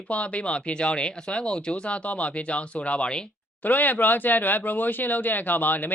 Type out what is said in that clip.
ဖွားပေးမှာဖြစ်ကြောင်းနဲ့အစွမ်းကုန်စူးစမ်းသွားမှာဖြစ်ကြောင်းဆိုထားပါတယ်။သူတို့ရဲ့ project အတွက် promotion လုပ်တဲ့အခါမှာနာမ